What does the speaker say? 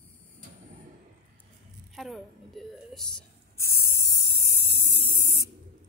How do I want to do this?